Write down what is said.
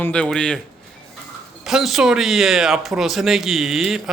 근데 우리 판소리의 앞으로 새내기.